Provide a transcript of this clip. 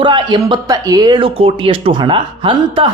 187 ಕೋಟಿಯಷ್ಟು ಹಣ ಹಂತ.